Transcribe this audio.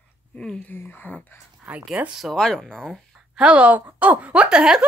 I guess so. I don't know. Hello. Oh, what the heck?